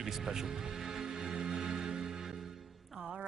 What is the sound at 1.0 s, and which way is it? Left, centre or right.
Music, right.